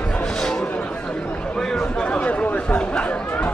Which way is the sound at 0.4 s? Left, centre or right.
Centre.